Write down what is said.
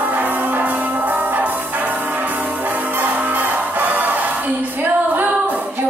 If you're blue, you